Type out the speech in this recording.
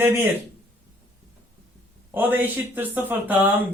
1. O da eşittir 0 tam.